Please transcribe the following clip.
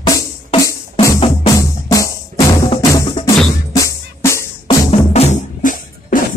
(no speech)